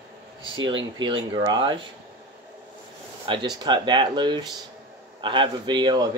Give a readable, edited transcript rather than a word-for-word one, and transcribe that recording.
Ceiling peeling garage. I just cut that loose. I have a video of